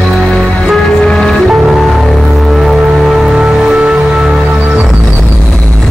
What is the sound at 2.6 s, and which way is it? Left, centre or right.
Music, centre.